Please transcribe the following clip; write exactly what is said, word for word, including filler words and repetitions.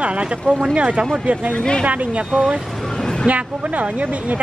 Bảo là cho cô muốn nhờ cháu một việc này, như gia đình nhà cô ấy, nhà cô vẫn ở như bị người ta.